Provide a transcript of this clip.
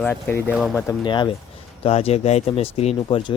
વાત કરી દેવામાં તમને આવે તો આ જે ગાય તમે સ્ક્રીન ઉપર જોઈ.